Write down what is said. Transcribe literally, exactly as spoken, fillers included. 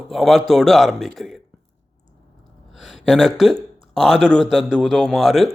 வாழ்த்தோடு ஆரம்பிக்கிறேன். எனக்கு ஆதரவு தந்து உதவுமாறு.